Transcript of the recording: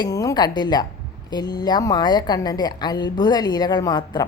എങ്ങും കണ്ടില്ല. എല്ലാം മായക്കണ്ണന്റെ അത്ഭുത ലീലകൾ മാത്രം.